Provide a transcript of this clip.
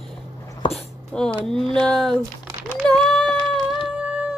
Oh no. No!